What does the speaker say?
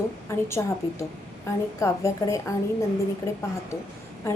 आणि चहा पितो आणि काव्याकडे आणि नंदिनीकडे पाहतो. आणि.